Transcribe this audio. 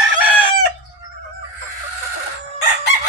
(no speech)